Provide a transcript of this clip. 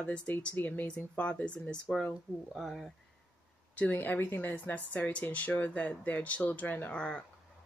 Father's Day to the amazing fathers in this world who are doing everything that is necessary to ensure that their children are